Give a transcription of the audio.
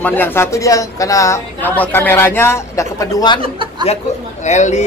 Teman yang satu dia karena nggak buat kameranya udah kepeduan, dia Leli.